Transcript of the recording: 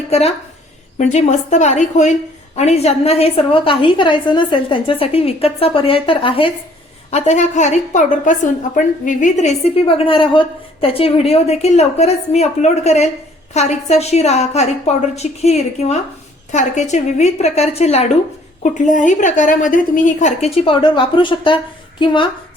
करा, म्हणजे मस्त बारीक होईल. आणि ज्यांना हे सर्व काही करायचं नसेल त्यांच्यासाठी विकतचा पर्याय तर आहेच. आता ह्या खारीक पावडरपासून आपण विविध रेसिपी बघणार आहोत, त्याचे व्हिडिओ देखील लवकरच मी अपलोड करेल. खारीकचा शिरा, खारीक पावडरची खीर किंवा खारकेचे विविध प्रकारचे लाडू, कुठल्याही प्रकारामध्ये तुम्ही ही खारकेची पावडर वापरू शकता किंवा.